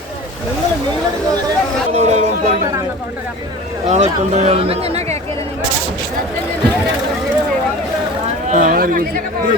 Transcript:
ആളെ കണ്ട.